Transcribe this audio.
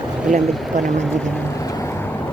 Malamig pa naman dyan.